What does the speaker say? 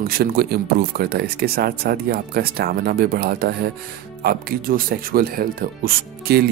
Function को improve करता है। इसके साथ साथ ये आपका स्टैमिना भी बढ़ाता है, आपकी जो सेक्सुअल हेल्थ है उसके।